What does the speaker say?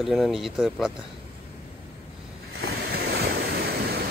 Salió un anillito de plata.